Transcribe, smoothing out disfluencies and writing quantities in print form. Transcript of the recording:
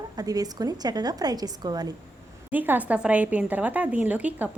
అది వేసుకొని చక్కగా ఫ్రై చేసుకోవాలి. ఇది కాస్త ఫ్రై అయిపోయిన తర్వాత దీనిలోకి కప్పు